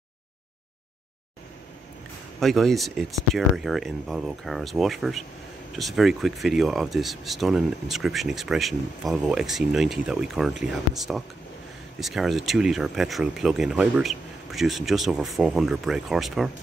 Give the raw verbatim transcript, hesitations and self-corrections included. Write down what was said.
Hi guys, it's Jer here in Volvo Cars Waterford. Just a very quick video of this stunning Inscription Expression Volvo X C ninety that we currently have in stock. This car is a two litre petrol plug-in hybrid, producing just over four hundred brake horsepower.